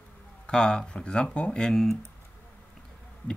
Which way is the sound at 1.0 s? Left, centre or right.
Left.